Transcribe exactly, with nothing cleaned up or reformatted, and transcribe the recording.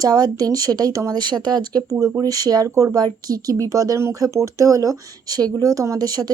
যাওয়ার দিন, সেটাই তোমাদের সাথে আজকে পুরোপুরি শেয়ার করবো। আর কী কী বিপদের মুখে পড়তে হলো সেগুলোও তোমাদের সাথে।